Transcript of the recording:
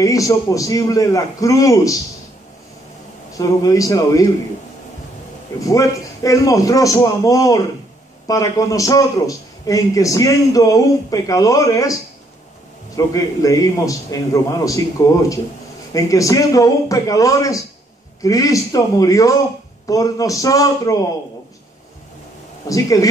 Hizo posible la cruz. Eso es lo que dice la Biblia. Él mostró su amor para con nosotros en que siendo aún pecadores, es lo que leímos en Romanos 5:8, en que siendo aún pecadores, Cristo murió por nosotros. Así que